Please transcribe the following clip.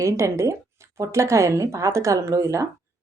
ఏంటంటే పొట్లకాయల్ని పాతకాలంలో ఇలా